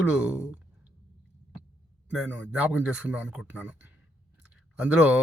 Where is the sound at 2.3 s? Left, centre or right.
Right.